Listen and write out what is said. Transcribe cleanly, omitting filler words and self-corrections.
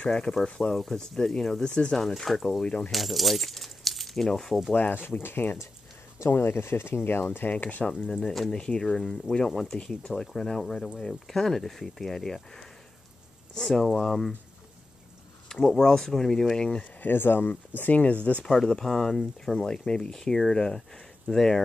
Track of our flow, because you know, this is on a trickle. We don't have it like, you know, full blast. We can't. It's only like a 15-gallon tank or something in the heater, and we don't want the heat to like run out right away. It would kind of defeat the idea. So what we're also going to be doing is, seeing as this part of the pond from like maybe here to there.